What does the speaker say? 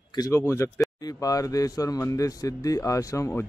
किसको पूछ सकते हैं? पारदेश्वर मंदिर सिद्धि आश्रम।